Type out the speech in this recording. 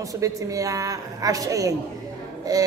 Nso bɛtumi ahwɛ yɛn.